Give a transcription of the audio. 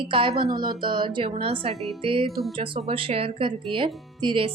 काय बनवलं होतं जेवणासाठी ते तुमच्यासोबत शेअर करते ती.